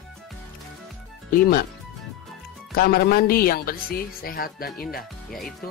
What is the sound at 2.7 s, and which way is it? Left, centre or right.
Speech, left.